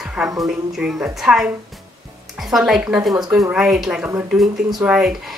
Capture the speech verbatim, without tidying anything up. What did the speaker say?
Crumbling during that time. I felt like nothing was going right, like I'm not doing things right.